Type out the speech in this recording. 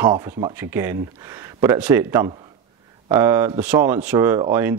Half as much again, but that's it, done. The silencer I ended